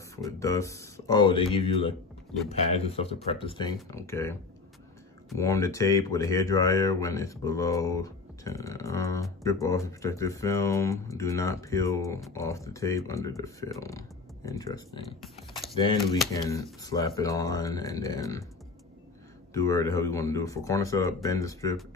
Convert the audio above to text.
With dust. Oh, they give you like little pads and stuff to prep this thing. Okay. Warm the tape with a hair dryer when it's below 10. Strip off the protective film. Do not peel off the tape under the film. Interesting. Then we can slap it on and then do whatever the hell we want to do for corner setup. Bend the strip.